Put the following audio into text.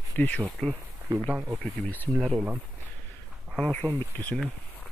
Diş otu, kürdan otu gibi isimleri olan anason bitkisinin.